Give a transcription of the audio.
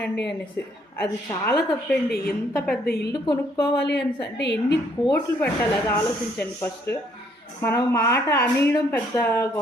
అండి అనేసి. అది చాలా తప్పండి. ఎంత పెద్ద ఇల్లు కొనుక్కోవాలి అనేసి అంటే ఎన్ని కోట్లు పెట్టాలి అది ఆలోచించండి ఫస్ట్. మనం మాట అనేయడం పెద్ద.